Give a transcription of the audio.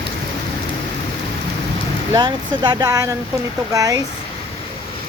Lalo sa dadaanan ko nito, guys.